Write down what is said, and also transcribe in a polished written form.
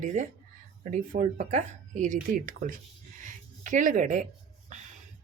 ಇದೆ ನೋಡಿ, ಫೋಲ್ಡ್ ಪಕ್ಕ ಈ ರೀತಿ ಇಟ್ಕೊಳ್ಳಿ. ಕೆಳಗಡೆ.